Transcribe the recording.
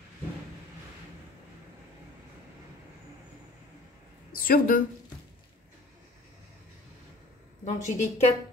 Sur 2. Donc j'ai dit 4.